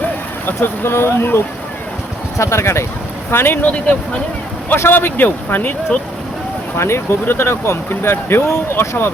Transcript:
সচেতনমূলক সাঁতার কাটে। পানির নদীতে পানির অস্বাভাবিক ঢেউ, পানির স্রোত, পানির গভীরতাটা কম কিন্তু ঢেউ অস্বাভাবিক।